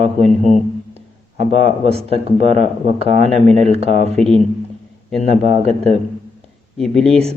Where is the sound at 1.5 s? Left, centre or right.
Right.